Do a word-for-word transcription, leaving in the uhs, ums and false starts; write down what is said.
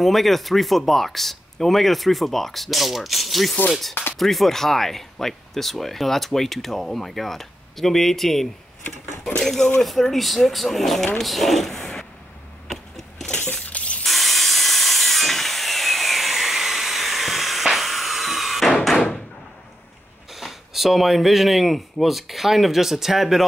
We'll make it a three foot box. We'll make it a three foot box. That'll work. Three foot, three foot high, like this way. No, that's way too tall. Oh my God. It's gonna be eighteen. We're gonna go with thirty-six on these ones. So my envisioning was kind of just a tad bit off.